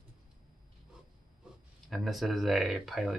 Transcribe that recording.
And this is a Pilot